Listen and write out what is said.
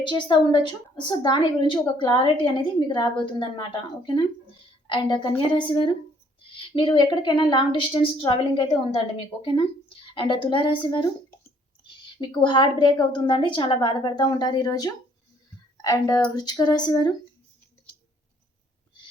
చేస్తూ ఉండొచ్చు. సో దాని గురించి ఒక క్లారిటీ అనేది మీకు రాబోతుందన్నమాట. ఓకేనా? అండ్ కన్యా రాశి వారు, మీరు ఎక్కడికైనా long distance travelling అయితే ఉందండి మీకు. ఓకేనా? అండ్ తులారాశి వారు, మీకు హార్ట్ బ్రేక్ అవుతుందండి, చాలా బాధపడుతూ ఉంటారు ఈరోజు. అండ్ వృశ్చిక రాశి వారు,